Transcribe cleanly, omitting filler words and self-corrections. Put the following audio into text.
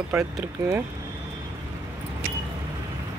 பழுத்திருக்கு.